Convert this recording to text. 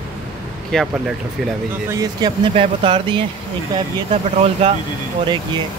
क्या पर litre fuel है ये? दोस्तों ये इसके अपने पैप उतार दिए हैं, एक पैप ये था पेट्रोल का और एक ये।